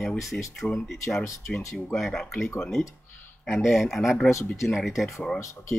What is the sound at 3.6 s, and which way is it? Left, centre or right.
Speech, centre.